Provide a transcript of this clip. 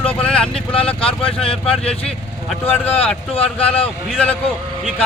లోపలనే అన్ని కులాల కార్పొరేషన్ ఏర్పాటు చేసి అటు వర్గాల బీదలకు ఈ.